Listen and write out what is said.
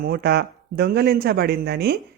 మూట దొంగిలించబడిందని.